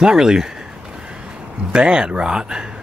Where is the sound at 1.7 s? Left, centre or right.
Centre.